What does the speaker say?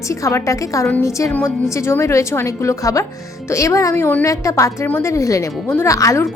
খাবারটাকে, কারণ নিচে জমে রয়েছে অনেকগুলো খাবার। তো এবার আমি অন্য একটা পাত্রের মধ্যে ঢেলে নেব। বন্ধুরা, আলুর